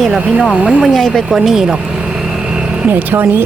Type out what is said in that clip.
นี่ล่ะพี่น้องมันบ่ใหญ่ไปกว่านี้หรอก เนี่ยช่อนี้